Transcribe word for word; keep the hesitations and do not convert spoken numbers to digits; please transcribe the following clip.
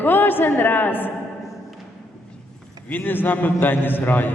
Кожен раз. Він із нами в теніс грає.